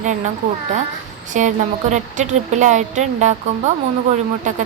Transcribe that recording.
എണ്ണം കൂട്ടുക. പക്ഷേ നമുക്കൊരൊറ്റ ട്രിപ്പിലായിട്ട് ഉണ്ടാക്കുമ്പോൾ 3 കോഴിമുട്ടൊക്കെ.